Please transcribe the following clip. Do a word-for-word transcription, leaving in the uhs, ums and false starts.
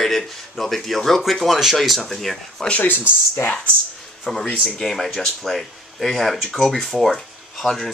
No big deal. Real quick, I want to show you something here. I want to show you some stats from a recent game I just played. There you have it. Jacoby Ford, one hundred.